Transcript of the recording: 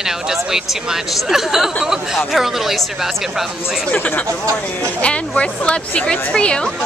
Just way too much. Her own little Easter basket, probably. And we're Celeb Secrets for You.